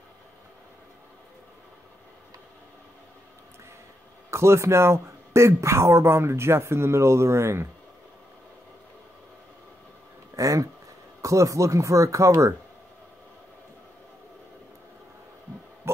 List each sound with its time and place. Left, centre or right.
4.3 s speech: right
10.3 s speech: right